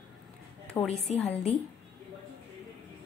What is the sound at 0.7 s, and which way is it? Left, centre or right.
Speech, centre.